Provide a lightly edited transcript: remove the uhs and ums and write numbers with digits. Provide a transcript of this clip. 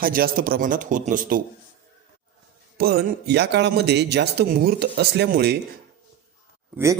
हा जास्त प्रमाणात होत नसतो. पण या काळामध्ये जास्त मुहूर्त असल्यामुळे.